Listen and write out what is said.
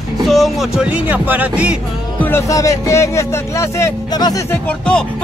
Son 8 líneas para ti. Tú lo sabes que en esta clase la base se cortó.